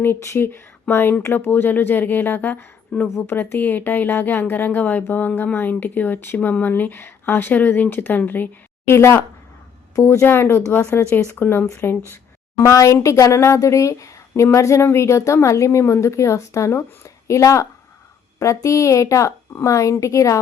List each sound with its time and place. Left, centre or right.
0.2 s speech: left
8.9 s speech: left
10.2 s speech: left
12.5 s speech: left